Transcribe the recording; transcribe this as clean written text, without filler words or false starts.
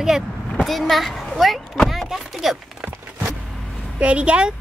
Okay, did my work, now I got to go. Ready, go?